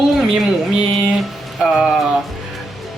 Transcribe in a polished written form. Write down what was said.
้งมีหมูมี